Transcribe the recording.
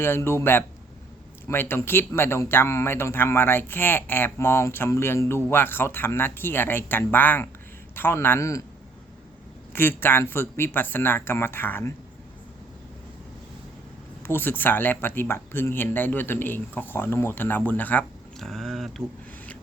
ลืองดูแบบ ไม่ต้องคิดไม่ต้องจำไม่ต้องทำอะไรแค่แอบมองชำเลืองดูว่าเขาทำหน้าที่อะไรกันบ้าง เท่านั้น คือการฝึกวิปัสสนากรรมฐาน ผู้ศึกษาและปฏิบัติพึงเห็นได้ด้วยตนเองก็ขออนุโมทนาบุญนะครับสาธุ